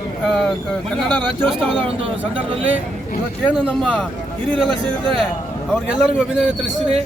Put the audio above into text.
ಕನ್ನಡ ರಾಜ್ಯೋತ್ಸವದ ಒಂದು ಸಂದರ್ಭದಲ್ಲಿ ಇವತ್ತೇನು ನಮ್ಮ ಹಿರಿಯರೆಲ್ಲ ಸೇರಿದರೆ ಅವ್ರಿಗೆಲ್ಲರಿಗೂ ಅಭಿನಂದನೆ ತಿಳಿಸ್ತೀನಿ.